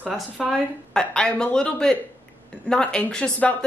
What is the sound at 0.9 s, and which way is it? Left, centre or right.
Speech, centre.